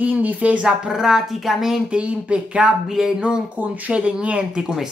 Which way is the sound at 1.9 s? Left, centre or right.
Right.